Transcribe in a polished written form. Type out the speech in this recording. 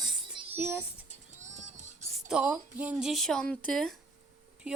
Jest 150.